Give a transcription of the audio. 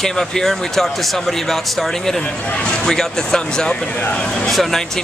Came up here and we talked to somebody about starting it, and we got the thumbs up, and so 19.